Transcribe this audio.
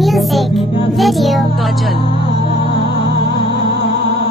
Music, video. Kajal.